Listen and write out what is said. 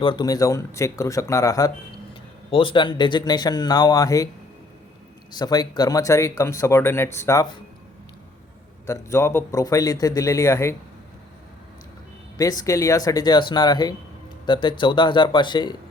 वर तुम्ही जाऊन चेक करू शकणार आहात. Post and designation नाव आहे सफाई कर्मचारी कम सबऑर्डिनेट स्टाफ. तर जॉब प्रोफाईल इथे दिलेली आहे. पे स्केल यासाठी जे असणार आहे, तर ते 14,500.